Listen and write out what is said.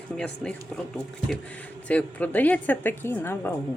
М'ясних продуктів. Це продається такий на вагу.